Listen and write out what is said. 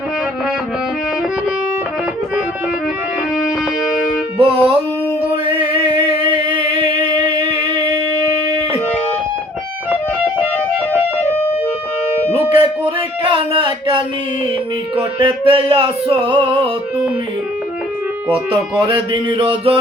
বন্ধুরে, লোকে করে কানা কানি, নিকটেতে আসো তুমি, কত করে দিন রজ।